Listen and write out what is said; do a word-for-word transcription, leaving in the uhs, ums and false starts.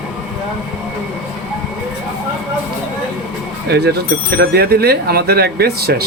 এই যে এটা, এটা দিয়ে দিলে আমাদের এক বেস শেষ।